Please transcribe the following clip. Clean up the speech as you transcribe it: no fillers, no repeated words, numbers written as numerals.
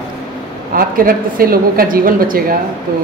आपके रक्त से लोगों का जीवन बचेगा तो।